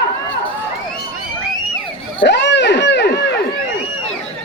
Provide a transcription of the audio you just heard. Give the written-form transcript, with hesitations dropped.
ఏయ్!